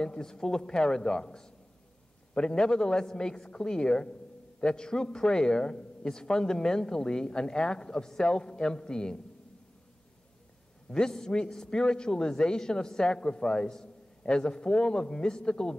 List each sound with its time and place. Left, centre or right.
0.0 s a man's voice: centre
10.9 s a man's voice: centre